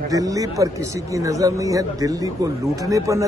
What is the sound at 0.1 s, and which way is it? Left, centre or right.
Speech, centre.